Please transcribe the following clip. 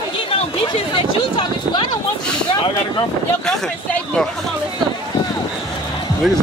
Getting on bitches that you talking to. I don't want your girlfriend. I got a girlfriend. Your girlfriend saved me. Come on, let's go. Niggas.